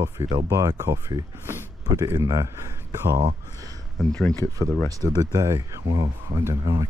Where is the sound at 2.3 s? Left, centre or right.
Right.